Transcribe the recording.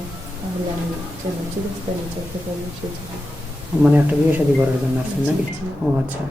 তাহলে আমি যেন চিরস্থানে যেতে পারি সেজন্য। মানে একটা বিয়ে শাদী করার জন্য আসছেন নাকি? জি। ও আচ্ছা।